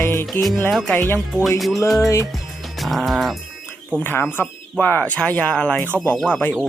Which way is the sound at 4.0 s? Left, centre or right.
Left.